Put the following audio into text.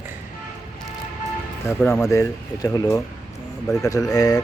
তারপরে আমাদের এটা হলো বাড়ি কাঁঠাল 1।